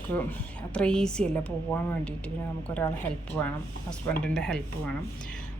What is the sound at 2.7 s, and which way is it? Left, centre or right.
A woman's voice, centre.